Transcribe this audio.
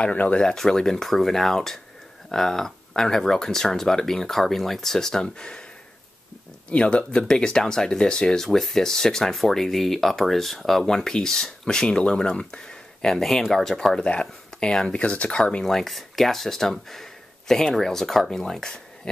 I don't know that that's really been proven out. I don't have real concerns about it being a carbine length system. You know, the biggest downside to this is with this 6940, the upper is one-piece machined aluminum, and the handguards are part of that. And because it's a carbine length gas system, the handrail is a carbine length.